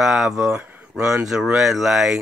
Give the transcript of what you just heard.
Driver runs a red light.